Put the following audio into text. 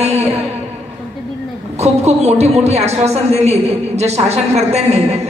खूप खूप मोठी मोठी आश्वासन दिली जे शासनकर्त्यांनी.